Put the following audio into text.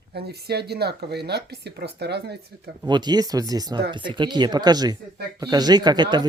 Они все одинаковые надписи, просто разные цвета. Вот есть вот здесь надписи? Да, такие Какие? Же Покажи. Надписи, такие же Покажи, как это.